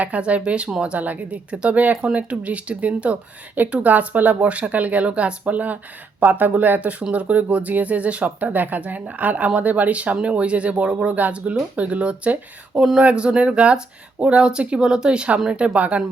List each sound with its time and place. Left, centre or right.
0.0 s speech: right
12.7 s speech: centre
13.0 s speech: right